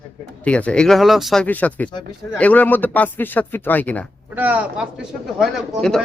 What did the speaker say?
ঠিক আছে, এগুলো হলো 6 ফিট 7 ফিট। 6 ফিট। এগুলোর মধ্যে 5 ফিট 7 ফিট হয় কিনা? ওটা 5 ফিট 7 হয় না, কম। কিন্তু।